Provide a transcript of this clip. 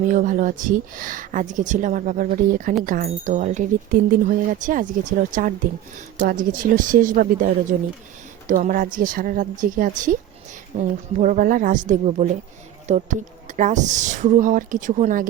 আমিও ভালো আছি। আজকে ছিল আমার বাবার বাড়ি এখানে গান, তো অলরেডি 3 দিন হয়ে গেছে, আজকে ছিল 4 দিন। তো আজকে ছিল শেষ বা বিদায় রজনী। তো আমরা আজকে সারা রাত জেগে আছি, ভোরবেলা রাস দেখবো বলে। তো ঠিক রাস শুরু হওয়ার কিছুক্ষণ আগে।